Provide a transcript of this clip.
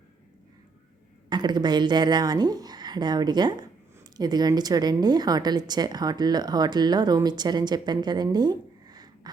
అక్కడికి బయలుదేరదామని హడావిడిగా. ఇదిగోండి చూడండి, హోటల్లో రూమ్ ఇచ్చారని చెప్పాను కదండి.